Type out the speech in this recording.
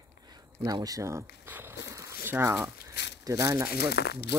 When I was young. Child, did I not, what?